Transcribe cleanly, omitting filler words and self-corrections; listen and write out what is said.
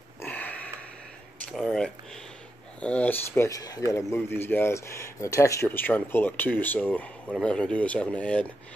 All right. I suspect I got to move these guys. And the tack strip is trying to pull up too, so what I'm having to do is having to add